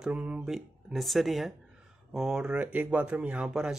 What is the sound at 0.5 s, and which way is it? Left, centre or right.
Speech, centre.